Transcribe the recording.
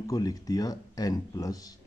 को लिख दिया n plus।